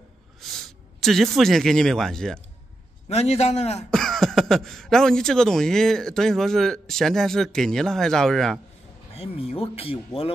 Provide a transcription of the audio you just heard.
自己父亲跟你没关系。那你咋弄啊？然后你这个东西等于说是现在是给你了还是咋回事啊？哎，没有给我了。